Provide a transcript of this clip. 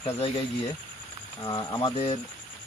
একটা জায়গায় গিয়ে আমাদের।